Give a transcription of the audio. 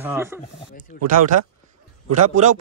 हाँ। उठा उठा उठा पूरा।